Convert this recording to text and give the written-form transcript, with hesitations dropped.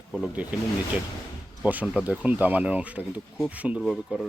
পলক দেখে নিন, নিচের পোর্শনটা দেখুন, দামানের অংশটা কিন্তু খুব সুন্দরভাবে করা।